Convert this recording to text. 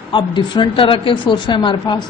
अब डिफरेंट तरह के सोर्स है हमारे पास।